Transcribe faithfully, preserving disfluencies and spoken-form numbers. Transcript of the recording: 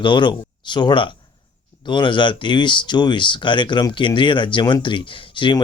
गौरव सोहळा दोन हजार तेवीस चोवीस कार्यक्रम केंद्रीय राज्यमंत्री श्रीमती.